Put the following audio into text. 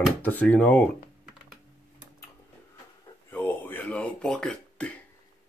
Että siinä on. Joo, vielä on paketti.